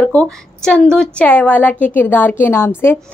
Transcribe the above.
को चंदू चायवाला के किरदार के नाम से।